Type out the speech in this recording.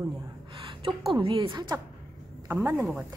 조금 위에 살짝 안 맞는 것 같아.